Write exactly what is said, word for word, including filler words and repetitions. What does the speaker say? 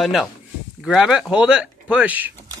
Uh, no. Grab it, hold it, push.